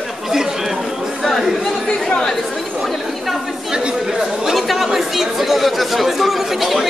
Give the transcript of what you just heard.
Вы заигрались, вы не поняли, вы не та оппозиция. Вы не та оппозиция, которую вы хотите.